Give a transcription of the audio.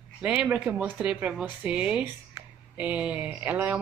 Lembra que eu mostrei pra vocês? Ela é